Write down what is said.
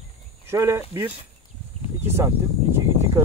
Şöyle 1, 2 santim, 2 karış.